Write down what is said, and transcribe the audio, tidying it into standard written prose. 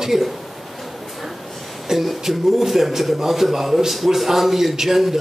Here. And to move them to the Mount of Olives was on the agenda.